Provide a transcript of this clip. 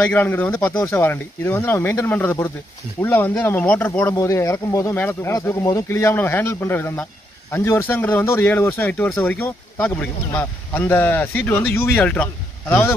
மைக்ரானுங்கிறது வந்து 10 வருஷம் வாரண்டி. இது வந்து நம்ம மெயின்டைன் பண்ணுறதை பொறுத்து. உள்ள வந்து நம்ம மோட்டர் போடும்போது, இறக்கும் போதும், மேலே தூக்கும் போதும் கிளியாமல் நம்ம ஹேண்டில் பண்ணுற விதம் தான். 5 வருஷங்கிறது வந்து ஒரு 7 வருஷம் 8 வருஷம் வரைக்கும் தாக்கு பிடிக்கும். அந்த சீட்டு வந்து யூவி அல்ட்ரா, அதாவது.